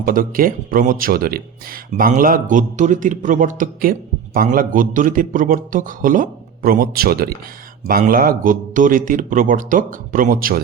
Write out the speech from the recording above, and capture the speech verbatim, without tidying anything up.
সম্পাদককে প্রমোদ চৌধুরী। বাংলা গদ্যরীতির প্রবর্তককে? বাংলা গদ্যরীতির প্রবর্তক হল প্রমোদ চৌধুরী। বাংলা গদ্যরীতির প্রবর্তক প্রমোদ চৌধুরী।